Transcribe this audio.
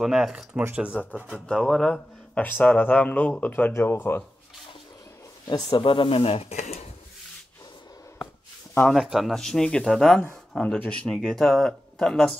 Tkun hekk tmurx tiżżatta tiddawwara għax sara tagħmlu u tweġġgħu wkoll. Issa barra minn hekk. Hawnhekk għandna ċnigi ta' dan, għandu ġi ċnigi tal-lastiku.